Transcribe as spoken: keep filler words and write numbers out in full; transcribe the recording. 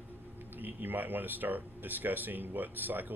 You, you might want to start discussing what cycle.